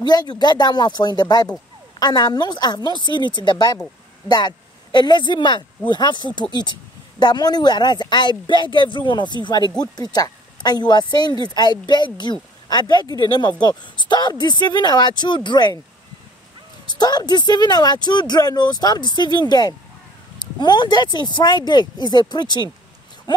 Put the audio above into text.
Where you get that one for in the Bible? And I have not seen it in the Bible that a lazy man will have food to eat, that money will arise. I beg every one of you, if you are a good preacher and you are saying this, I beg you, I beg you the name of God, stop deceiving our children. Stop deceiving our children, oh, stop deceiving them. Monday till Friday is a preaching.